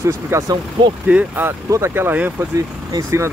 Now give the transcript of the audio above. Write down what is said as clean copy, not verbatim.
Sua explicação por que toda aquela ênfase em cima.